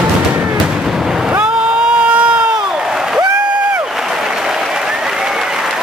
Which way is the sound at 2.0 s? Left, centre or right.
Right.